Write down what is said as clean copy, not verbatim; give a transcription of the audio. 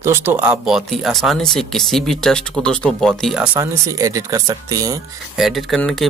दोस्तों आप बहुत ही आसानी से किसी भी टेक्स्ट को दोस्तों बहुत ही आसानी से एडिट कर सकते हैं। एडिट करने के